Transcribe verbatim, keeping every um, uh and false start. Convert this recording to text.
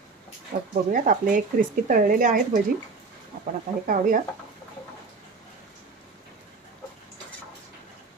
तर बघूयात, आपले एक क्रिस्पी तळलेले आहेत भजी. आपण आता हे काढूयात.